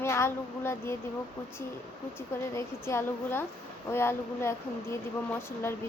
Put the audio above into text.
আমি আলুগুলা দিয়ে দিব, কুচি কুচি করে রেখেছি আলুগুলা, ওই আলুগুলো এখন দিয়ে দিব মশলার।